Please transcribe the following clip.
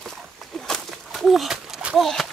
우와, 우와.